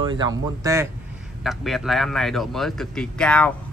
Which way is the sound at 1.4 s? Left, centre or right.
Centre.